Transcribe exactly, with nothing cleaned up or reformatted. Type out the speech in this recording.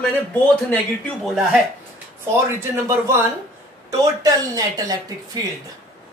मैंने both negative बोला है। For region number one total net electric field.